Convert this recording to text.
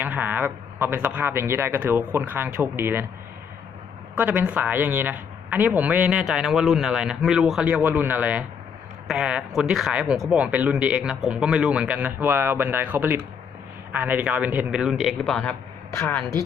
ยังหาแบบมาเป็นสภาพอย่างนี้ได้ก็ถือว่าค่อนข้างโชคดีเลยนะ ก็จะเป็นสายอย่างนี้นะ อันนี้ผมไม่แน่ใจนะว่ารุ่นอะไรนะ ไม่รู้เขาเรียกว่ารุ่นอะไร แต่คนที่ขายให้ผมเขาบอกมันเป็นรุ่น DX นะ ผมก็ไม่รู้เหมือนกันนะว่าบันไดเขาผลิต นาฬิกาเบนเทนเป็นรุ่น DX หรือเปล่านะครับ ถ่านที่